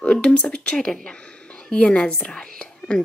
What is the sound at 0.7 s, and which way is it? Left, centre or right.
A woman's voice, centre.